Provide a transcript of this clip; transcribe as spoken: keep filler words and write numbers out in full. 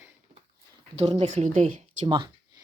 Дурних людей тьма.